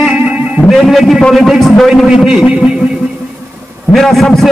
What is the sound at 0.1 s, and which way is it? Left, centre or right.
Music, centre.